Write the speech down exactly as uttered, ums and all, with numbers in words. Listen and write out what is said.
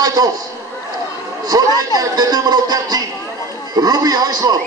Uithof. Voor Nijkerk de nummer dertien, Ruby Huisman.